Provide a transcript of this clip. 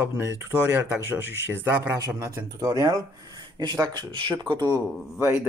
Tutorial, także oczywiście zapraszam na ten tutorial. Jeszcze tak szybko tu wejdę.